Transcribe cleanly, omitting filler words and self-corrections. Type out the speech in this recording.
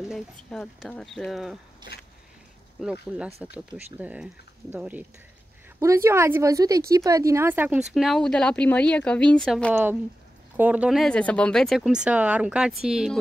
Colecția, dar locul lasă totuși de dorit. Bună ziua, ați văzut echipe din astea, cum spuneau de la primărie, că vin să vă coordoneze, să vă învețe cum să aruncați?